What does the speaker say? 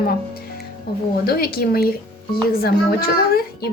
Воду, в якій ми їх замочували, і